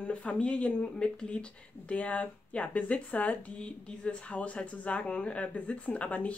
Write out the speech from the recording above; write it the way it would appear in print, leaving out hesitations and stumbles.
Familienmitglied der Besitzer, die dieses Haus halt sozusagen besitzen, aber nicht